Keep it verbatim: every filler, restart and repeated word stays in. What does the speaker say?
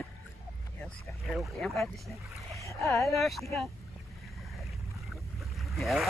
Yeah.